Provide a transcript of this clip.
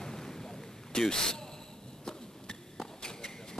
Deuce.